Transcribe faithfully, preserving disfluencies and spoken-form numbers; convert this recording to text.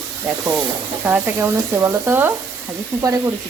দেখো কালারটা কেমন হচ্ছে বলো তো? আজকে কুকারে করেছি।